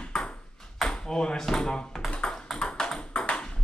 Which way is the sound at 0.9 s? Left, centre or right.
Centre.